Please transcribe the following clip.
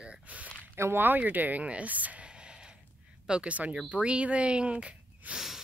And while you're doing this, focus on your breathing.